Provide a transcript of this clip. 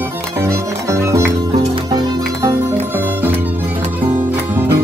(no speech)